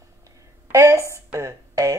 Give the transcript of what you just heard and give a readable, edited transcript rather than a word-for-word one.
S-E-S.